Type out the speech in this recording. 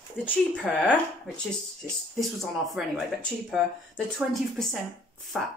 The cheaper, which is just, this was on offer anyway, but cheaper, the 20% fat.